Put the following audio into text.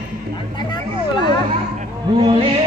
Tantanganmu lah. Boleh.